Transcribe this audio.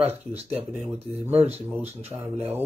Prosecutor stepping in with the emergency motion, trying to be like, oh,